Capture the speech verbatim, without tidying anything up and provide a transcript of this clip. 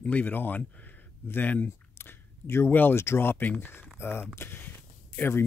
and leave it on, then your well is dropping uh, every